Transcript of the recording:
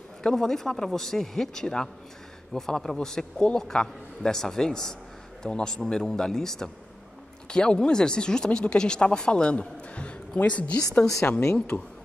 Que eu não vou nem falar para você retirar, eu vou falar para você colocar dessa vez. Então, o nosso número 1 da lista, que é algum exercício justamente do que a gente estava falando, com esse distanciamento.